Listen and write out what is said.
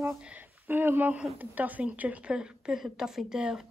Move the duffing, just put the duffing there.